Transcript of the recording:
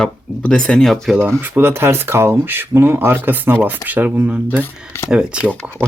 Bu deseni yapıyorlarmış. Bu da ters kalmış. Bunun arkasına basmışlar. Bunun önünde evet yok. O